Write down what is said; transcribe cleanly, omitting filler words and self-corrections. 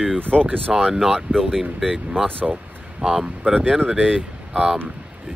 Focus on not building big muscle. But at the end of the day,